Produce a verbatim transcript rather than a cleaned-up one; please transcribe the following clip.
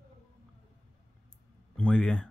Muy bien.